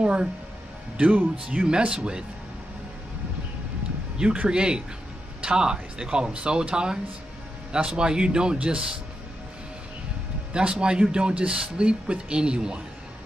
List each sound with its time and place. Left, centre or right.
0.0 s music: right
0.9 s speech: right
4.5 s speech: centre
10.5 s speech: centre